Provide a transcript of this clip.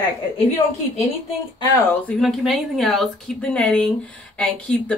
If you don't keep anything else, keep the netting and keep the